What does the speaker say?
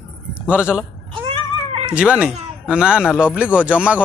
ଘର ଚାଲ, ଯିବାନି? ନା ନା, ଲଭଲି ଜମା।